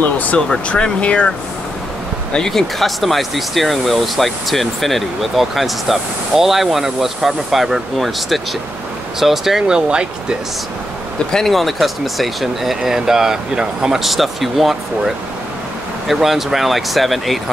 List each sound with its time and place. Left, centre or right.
0.0 s speech: left
0.4 s speech: centre
2.3 s speech: centre
11.3 s speech: centre